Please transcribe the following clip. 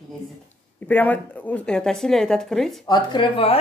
Лезет. И прямо это осиляет открыть? Открывай.